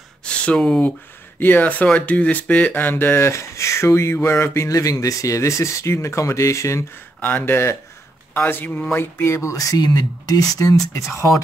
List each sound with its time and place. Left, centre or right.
0.2 s a sound: centre
1.4 s speech: left
4.6 s speech: left
7.2 s speech: left